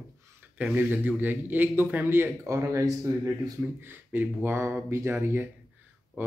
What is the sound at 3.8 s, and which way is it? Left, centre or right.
A man's voice, right.